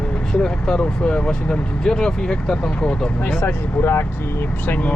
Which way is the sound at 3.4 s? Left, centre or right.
Left.